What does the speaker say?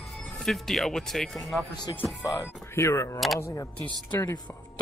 50 I would take them, not for 65. Here at Ross, I got these $35.